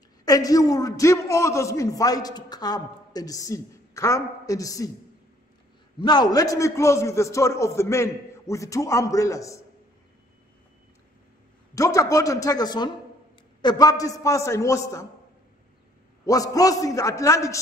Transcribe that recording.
And he will redeem all those who invite to come and see. Come and see. Now, let me close with the story of the man with two umbrellas. Dr. Gordon Tergesen, a Baptist pastor in Worcester, was crossing the Atlantic